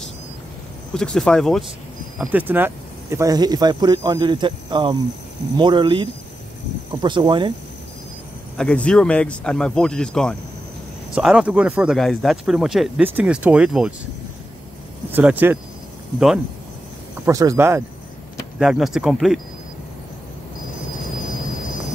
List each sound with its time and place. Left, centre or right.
0.9 s speech: centre
8.5 s speech: centre
15.0 s speech: centre
17.3 s speech: centre